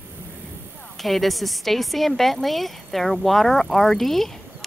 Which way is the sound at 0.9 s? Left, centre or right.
Centre.